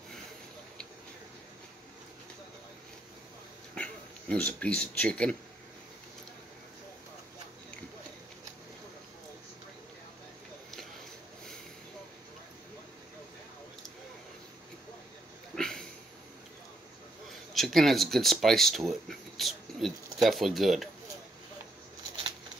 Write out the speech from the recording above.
Here's a piece of chicken. Chicken has a good spice to it. It's definitely good.